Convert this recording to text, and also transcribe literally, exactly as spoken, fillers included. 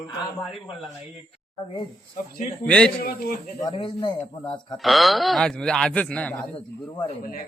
Veg. Veg. Non veg नाही आपण आज खातो. आज म्हणजे आजच ना? आजच गुरुवार आहे.